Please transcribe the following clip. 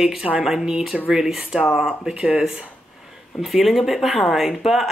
Big time, I need to really start because I'm feeling a bit behind, but